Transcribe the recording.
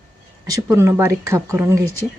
अशी पूर्ण बारीक खाप करून घ्यायची.